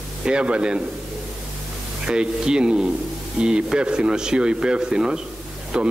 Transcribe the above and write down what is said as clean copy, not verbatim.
Έβαλε εκείνη η υπεύθυνος ή ο υπεύθυνος το